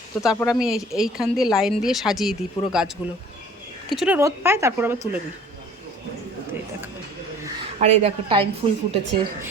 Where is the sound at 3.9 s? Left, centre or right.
Centre.